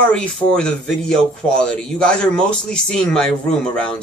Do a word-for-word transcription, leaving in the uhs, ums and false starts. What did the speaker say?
Sorry for the video quality. You guys are mostly seeing my room around.